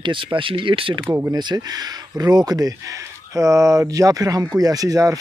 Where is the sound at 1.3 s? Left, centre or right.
Right.